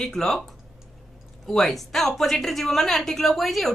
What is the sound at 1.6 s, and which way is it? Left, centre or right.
Speech, centre.